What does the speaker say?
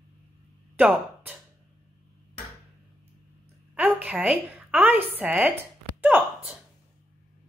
Dot. Okay, I said dot.